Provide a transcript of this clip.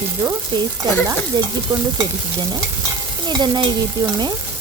ಇದು ಪೇಸ್ಟ್ ಅಲ್ಲ, ಜಜ್ಜಿಕೊಂಡು ಸೇರಿಸಿದ್ದೇನೆ. ಇನ್ನು ಇದನ್ನು ಈ ರೀತಿ ಒಮ್ಮೆ.